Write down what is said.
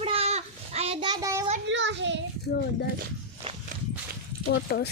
આપણા અહીંયા દાદા એ વડલો છે. જો દાદા ઓટો.